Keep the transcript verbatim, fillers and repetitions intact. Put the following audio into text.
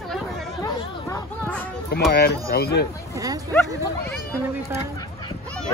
Come on, Addie. That was it. Can it be five?